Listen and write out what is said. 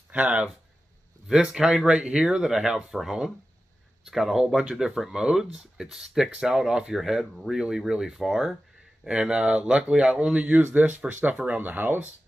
Have this kind right here that I have for home. It's got a whole bunch of different modes. It sticks out off your head really, really far. And luckily I only use this for stuff around the house.